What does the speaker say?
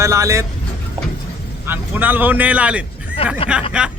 आलेत आणि कुणाल भाऊ न्यायला आलेत.